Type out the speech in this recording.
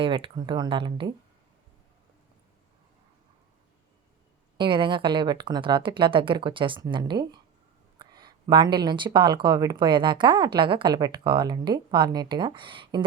పెట్టుకుంటూ ఉండాలండి. ఈ విధంగా కలియబెట్టుకున్న తర్వాత ఇట్లా దగ్గరికి వచ్చేస్తుందండి. బాండిల్ నుంచి పాలకోవా విడిపోయేదాకా అట్లాగా కలిపెట్టుకోవాలండి పాలు నీట్గా.